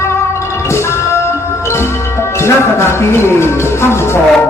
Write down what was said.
ณสถานที่ถ้ำทอง